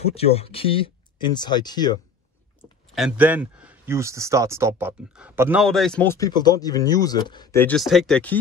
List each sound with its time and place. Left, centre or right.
0.1 s speech: centre
2.6 s speech: centre